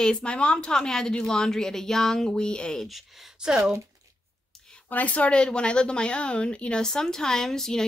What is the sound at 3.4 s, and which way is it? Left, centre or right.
Speech, centre.